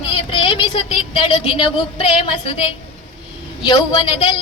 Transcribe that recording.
ಪ್ರೇಮಿಸುತ್ತಿದ್ದಳು ದಿನವೂ ಪ್ರೇಮ ಸುದೆ ಯೌವನದಲ್ಲಿ.